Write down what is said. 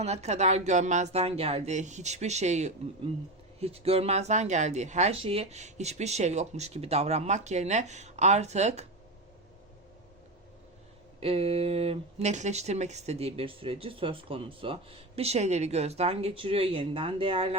Kadar görmezden geldiği, hiçbir şey hiç görmezden geldiği her şeyi hiçbir şey yokmuş gibi davranmak yerine artık netleştirmek istediği bir süreci söz konusu. Bir şeyleri gözden geçiriyor, yeniden değerlendiriyor.